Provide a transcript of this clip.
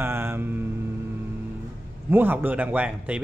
Muốn học được đàng hoàng thì.